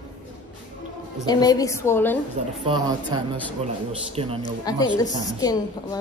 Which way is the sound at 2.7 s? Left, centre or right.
Centre.